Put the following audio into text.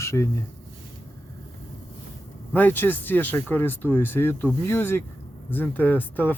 Машині. Найчастіше користуюся YouTube Music з телефону.